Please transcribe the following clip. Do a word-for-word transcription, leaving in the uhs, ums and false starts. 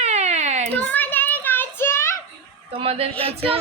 তোমাদের কাছে তোমাদের কাছে।